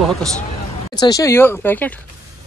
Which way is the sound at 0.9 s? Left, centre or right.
Centre.